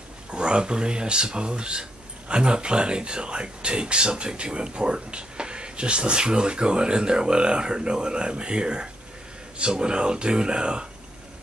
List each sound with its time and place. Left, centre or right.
0.3 s speech: right